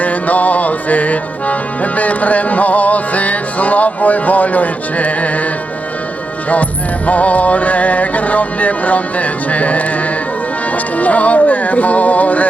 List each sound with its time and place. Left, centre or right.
0.0 s music: left
7.1 s music: left
10.9 s music: left